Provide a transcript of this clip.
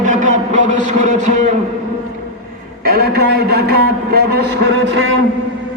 ডাকাত প্রবেশ করেছে, এলাকায় ডাকাত প্রবেশ করেছে।